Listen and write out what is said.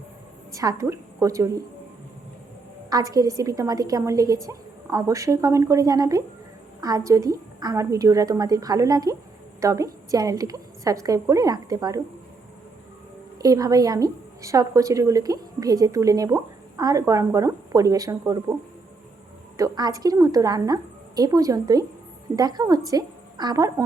ছাতুর কচুরি। আজকের রেসিপি তোমাদের কেমন লেগেছে অবশ্যই কমেন্ট করে জানাবে। আর যদি আমার ভিডিওটা তোমাদের ভালো লাগে তবে চ্যানেলটিকে সাবস্ক্রাইব করে রাখতে পারো। এইভাবেই আমি সব কচুরিগুলোকে ভেজে তুলে নেব আর গরম গরম পরিবেশন করব। তো আজকের মতো রান্না এ পর্যন্তই। দেখা হচ্ছে আবার।